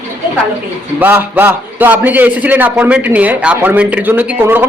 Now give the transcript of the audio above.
ভালো পেয়েছি। বাহ বাহ। তো আপনি যে এসেছিলেন অ্যাপয়েন্টমেন্ট নিয়ে, অ্যাপয়েন্টমেন্টের জন্য কি কোনো রকম